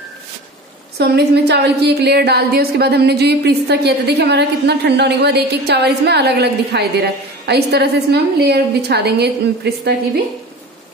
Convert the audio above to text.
सो हमने इसमें चावल की एक लेयर डाल दी। उसके बाद हमने जो ये पिस्ता किया था, देखिए हमारा कितना ठंडा होने के बाद एक एक चावल इसमें अलग अलग दिखाई दे रहा है। और इस तरह से इसमें हम लेयर बिछा देंगे पिस्ता की भी।